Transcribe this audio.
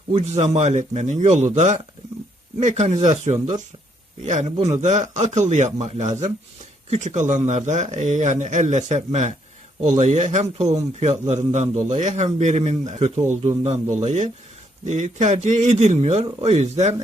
Ucuza mal etmenin yolu da mekanizasyondur. Yani bunu da akıllı yapmak lazım. Küçük alanlarda yani elle serpme olayı hem tohum fiyatlarından dolayı hem verimin kötü olduğundan dolayı tercih edilmiyor. O yüzden.